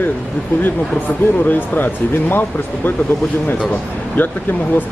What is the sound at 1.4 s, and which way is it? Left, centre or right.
Speech, left.